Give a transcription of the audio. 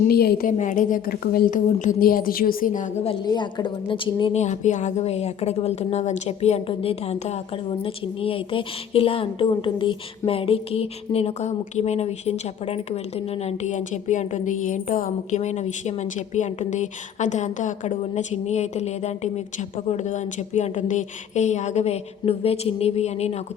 చిన్ని అయితే మేడే దగ్గరకు వెళ్తూ ఉంటుంది. అది చూసి నాగవల్లి అక్కడ ఉన్న చిన్నిని ఆపి, ఆగవే, ఎక్కడికి వెళ్తున్నావు అని చెప్పి అంటుంది. దాంతో అక్కడ ఉన్న చిన్ని అయితే ఇలా అంటూ ఉంటుంది, మ్యాడీకి నేను ఒక ముఖ్యమైన విషయం చెప్పడానికి వెళ్తున్నాను ఆంటీ అని చెప్పి అంటుంది. ఏంటో ఆ ముఖ్యమైన విషయం అని చెప్పి అంటుంది. దాంతో అక్కడ ఉన్న చిన్ని అయితే లేదంటే మీకు చెప్పకూడదు అని చెప్పి అంటుంది. ఏ ఆగవే, నువ్వే చిన్నివి అని నాకు.